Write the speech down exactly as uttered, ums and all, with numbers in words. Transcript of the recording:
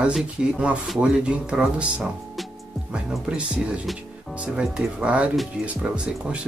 Quase que uma folha de introdução. Mas não precisa, gente. Você vai ter vários dias para você construir.